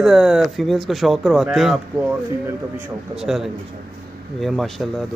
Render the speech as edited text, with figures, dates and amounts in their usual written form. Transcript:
Females को शौक करवाते हैं। आपको और फीमेल का भी शौक करवाता हूँ। ये माशाल्लाह।